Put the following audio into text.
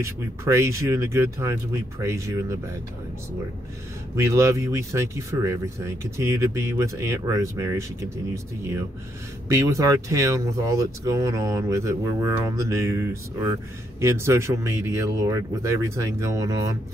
We praise you in the good times and we praise you in the bad times, Lord. We love you. We thank you for everything. Continue to be with Aunt Rosemary as she continues to heal. Be with our town with all that's going on with it, where we're on the news or in social media, Lord, with everything going on.